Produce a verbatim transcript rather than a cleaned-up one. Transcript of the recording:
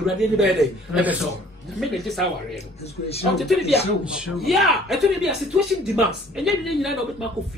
Awurade ani bɛyɛ dɛ ɛbɛsɔ me na gye saa awareɛ no. Ɔtete ne bi a, yeah, ɛtɔ ne bi a situation demands. Ɛnyɛ ne nyinaa na wobɛtumi akɔ fie.